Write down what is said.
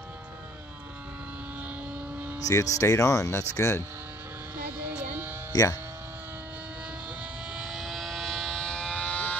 See, it stayed on. That's good. Can I do it again? Yeah.